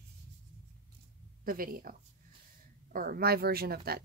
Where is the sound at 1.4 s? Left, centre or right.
Right.